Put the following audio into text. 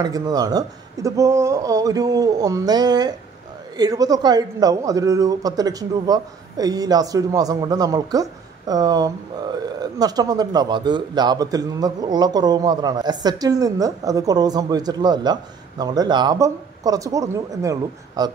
കാണിക്കുന്നതാണ്. ഇതിപ്പോൾ ഒരു 1.70 ആയിട്ടുണ്ടാവും. അതിലൊരു 10 ലക്ഷം രൂപ ഈ ലാസ്റ്റ് ഒരു മാസം കൊണ്ട് നമ്മൾക്ക് നഷ്ടം വന്നിട്ടുണ്ടാവും. അത് ലാഭത്തിൽ നിന്നുള്ള കുറവ് മാത്രമാണ്, അസറ്റിൽ നിന്ന് അത് കുറവ് സംഭവിച്ചിട്ടുള്ളതല്ല. നമ്മുടെ ലാഭം കുറച്ച് കുറഞ്ഞു എന്നേ ഉള്ളൂ. അത്.